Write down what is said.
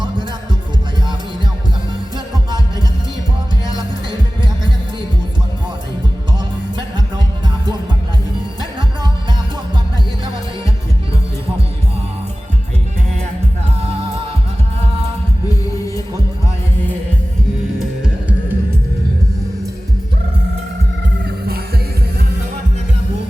เธอนั่งจุกสุขระยามีแนวเปลือกเพื่อนของอายก็ยังมีพ่อแม่ละถึงใจเป็นแพ้ก็ยังมีผู้ส่วนพ่อได้เบิ่งตองแม่นหักน้องหน้าพวงปันใดแม่นหักน้องหน้าพวงปันใดแต่ว่าใจยังเขียนเรื่องที่พ่อมีมาให้แกงสา มีคนไทย ฝากใจใส่ทานตะวันนะครับผม